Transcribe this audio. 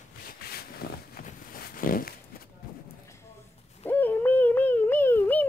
Me, me, me, me.